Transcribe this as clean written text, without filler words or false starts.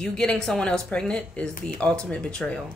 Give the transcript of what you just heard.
You getting someone else pregnant is the ultimate betrayal.